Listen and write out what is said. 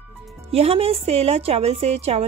यहाँ मैं सेला चावल से चावल